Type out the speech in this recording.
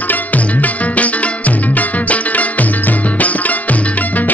(no speech)